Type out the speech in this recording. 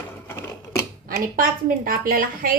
आणि 5 मिनिटं आपल्याला हाय.